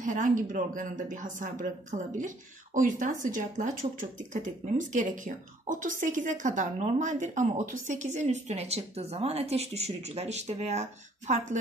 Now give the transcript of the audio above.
Herhangi bir organında bir hasar bırakılabilir. O yüzden sıcaklığa çok çok dikkat etmemiz gerekiyor. 38'e kadar normaldir ama 38'in üstüne çıktığı zaman ateş düşürücüler işte veya farklı